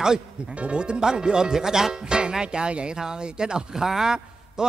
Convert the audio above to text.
Trời, bộ tính bán bia ôm thiệt hả cha? Nói chơi vậy thôi chứ đâu có. Tôi.